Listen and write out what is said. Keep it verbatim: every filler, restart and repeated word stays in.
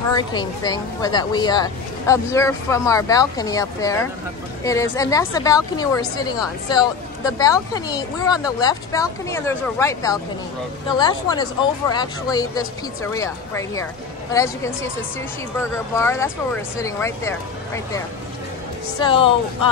Hurricane thing where that we uh, observed from our balcony up there. It is, and that's the balcony we're sitting on. So the balcony, we're on the left balcony and there's a right balcony. The left one is over actually this pizzeria right here. But as you can see, it's a sushi burger bar. That's where we're sitting right there, right there. So. Uh,